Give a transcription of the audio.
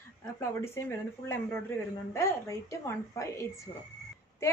Flower design വരുന്നുണ്ട്, full embroidery വരുന്നുണ്ട്. Rate 1580.